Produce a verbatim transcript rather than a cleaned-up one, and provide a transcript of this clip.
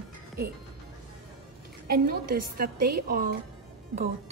A. And notice that they all go